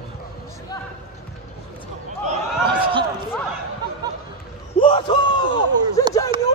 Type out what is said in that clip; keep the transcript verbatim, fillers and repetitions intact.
我操！这太牛！